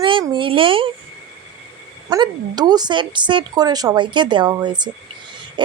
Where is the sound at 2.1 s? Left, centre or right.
Centre.